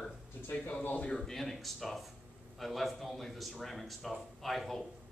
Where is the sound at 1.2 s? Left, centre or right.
Centre.